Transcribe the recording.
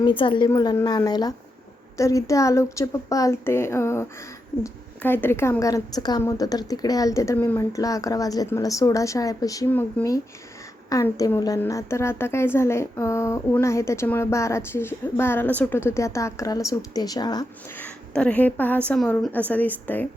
मी चालले मुलांना आणायला. तर इथे आलोकचे पप्पा आलते, काहीतरी कामगारांचं काम होतं तर तिकडे आलते. तर मी म्हटलं 11 वाजलेत, मला सोडा शाळेपाशी, मग मी आणते मुलांना. तर आता काय झालं आहे, ऊन आहे त्याच्यामुळे 12ला सुटत होते, आता 11ला सुटते शाळा. तर हे पहा समोरून असं दिसतंय.